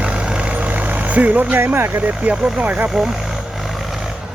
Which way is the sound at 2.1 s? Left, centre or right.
Right.